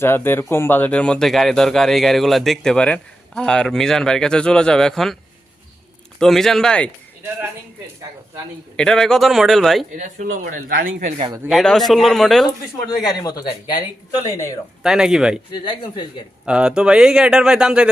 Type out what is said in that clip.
যাদের কম বাজেটের মধ্যে গাড়ি দরকার, এই গাড়িগুলো দেখতে পারেন। আর মিজান ভাইয়ের কাছে চলে যাবে এখন। তো মিজান ভাই, এটা রানিং ফেল কাগজ, রানিং ফেল। এটা ভাই কত মডেল ভাই? এটা 16 model, running fail কাগজ। এটাও 16 মডেল। 24 মডেলের গাড়ির মতো গাড়ি, গাড়ি চলেই না এরকম। তাই নাকি ভাই? একদম ফ্রেশ গাড়ি। তো ভাই, এই গাড়িটার ভাই দাম চাইতে